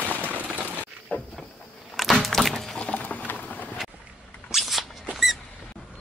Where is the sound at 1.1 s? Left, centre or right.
Left.